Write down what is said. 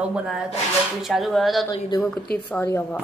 बनाया था, व्लॉग चालू करा था, तो ये देखो कितनी सारी हवा।